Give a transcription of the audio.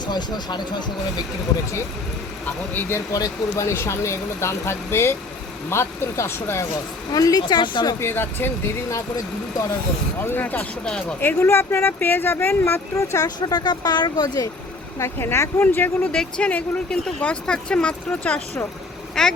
600, 650 করে বিক্রি করেছি। এখন ঈদের পরে কুরবানির সামনে এগুলো দাম থাকবে মাত্র 400 টাকা গজ। অনলি 400। অফার দামে পেয়ে যাচ্ছেন, দেরি না করে দ্রুত অর্ডার করুন। অনলি 400 টাকা গজ। এগুলো আপনারা পেয়ে যাবেন মাত্র 400 টাকা পার গজে। দেখেন, এখন যেগুলো দেখছেন এগুলোর কিন্তু গজ থাকছে মাত্র 400।